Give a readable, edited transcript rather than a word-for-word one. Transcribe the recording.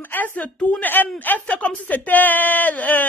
Elle se tourne, elle fait comme si c'était...